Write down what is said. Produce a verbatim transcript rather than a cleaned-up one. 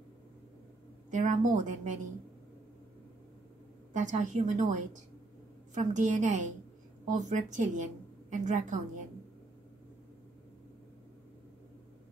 There are more than many that are humanoid from D N A of reptilian and draconian.